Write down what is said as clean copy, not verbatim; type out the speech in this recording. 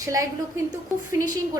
সেলাইগুলো কিন্তু খুব ফিনিশিং।